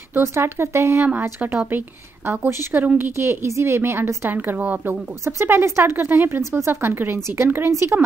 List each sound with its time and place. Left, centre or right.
0.1 s speech: right
1.7 s speech: right
4.6 s speech: centre
4.8 s speech: right